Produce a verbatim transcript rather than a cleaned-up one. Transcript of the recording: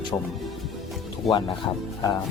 ชม ทุกวันนะครับ